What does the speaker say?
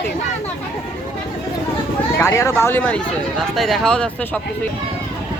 গাড়ি আরো বাউলি মারিছে, রাস্তায় দেখাও যাচ্ছে সবকিছু।